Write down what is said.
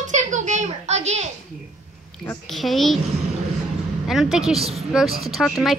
Typical gamer again. Okay. I don't think you're supposed to talk to my